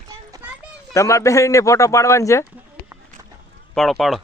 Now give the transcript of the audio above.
તમારે બેનને ફોટો પાડવાનો છે? પાડો પાડો.